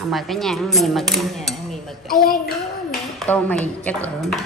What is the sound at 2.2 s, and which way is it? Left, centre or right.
Speech, left.